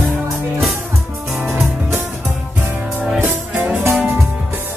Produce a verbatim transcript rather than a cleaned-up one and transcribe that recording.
(no speech)